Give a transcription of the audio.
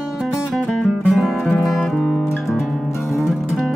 (no speech)